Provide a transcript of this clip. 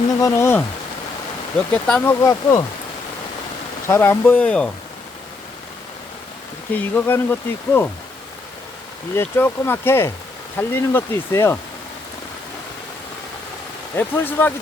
있는 거는 몇 개 따먹어 갖고 잘 안 보여요. 이렇게 익어가는 것도 있고 이제 조그맣게 달리는 것도 있어요. 애플 수박이.